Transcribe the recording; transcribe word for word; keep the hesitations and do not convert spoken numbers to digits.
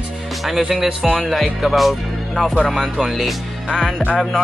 I'm using this phone like about now for a month only, and I have not.